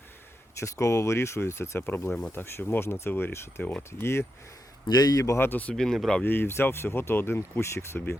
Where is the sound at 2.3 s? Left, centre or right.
Left.